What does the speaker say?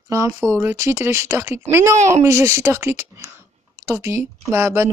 Là, faut le cheat et le cheater click. Mais non, mais j'ai cheater click. Tant pis. Bah.